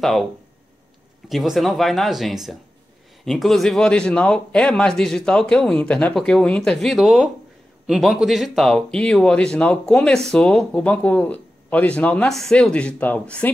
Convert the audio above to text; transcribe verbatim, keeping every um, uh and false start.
Que você não vai na agência. Inclusive o Original é mais digital que o Inter, né? Porque o Inter virou um banco digital e o Original começou, o banco Original nasceu digital, sem